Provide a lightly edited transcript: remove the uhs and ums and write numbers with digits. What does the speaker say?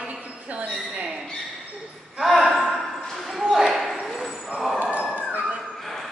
Do you keep killing his name? Come! Good boy. Oh.